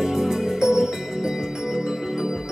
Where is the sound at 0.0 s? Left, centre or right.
Centre.